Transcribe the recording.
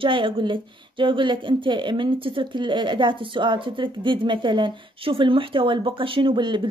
جاي أقول لك؟ جاي أقول لك انت من تترك اداه السؤال، تترك did مثلا، شوف المحتوى البقى شنو.